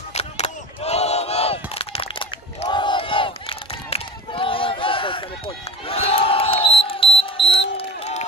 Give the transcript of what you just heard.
Pojď, pojď.